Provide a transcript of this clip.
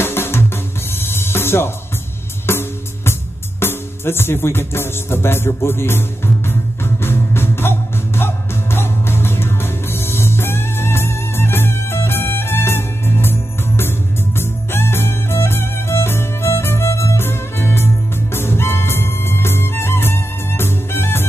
So, let's see if we can dance the Badger Boogie.